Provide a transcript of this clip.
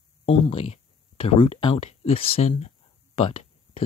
only to root out this sin, but to